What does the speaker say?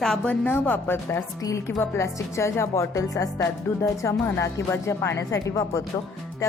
साबण न वापरता स्टील किंवा प्लास्टिकच्या ज्या बॉटल्स असतात, दुधाच्या म्हणा किंवा ज्या पाण्यासाठी वापरतो, त्या.